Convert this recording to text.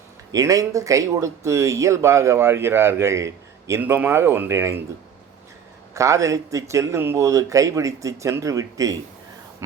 இணைந்து கை கொடுத்து இயல்பாக வாழ்கிறார்கள் இன்பமாக ஒன்றிணைந்து. காதலித்து செல்லும்போது கைபிடித்து சென்று விட்டு.